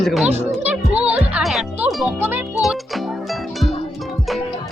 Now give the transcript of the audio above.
সুন্দর ফুল আর এত রকমের ফুল।